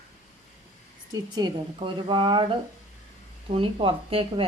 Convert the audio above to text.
Stitch ചെയ്തെടുക്കുക. ഒരുപാട് തുണി പുറത്തേക്ക്.